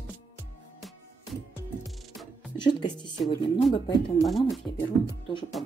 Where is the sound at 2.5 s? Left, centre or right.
Centre.